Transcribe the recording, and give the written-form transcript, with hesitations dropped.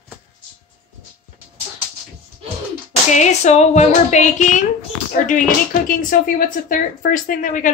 Okay, so when we're baking or doing any cooking, Sophie, what's the first thing that we got